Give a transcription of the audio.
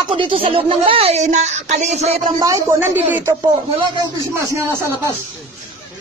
Ako dito sa loob ng bahay, na kaliit-liit ang bahay ko, nandito po. Wala kayong face mask nga nasa labas.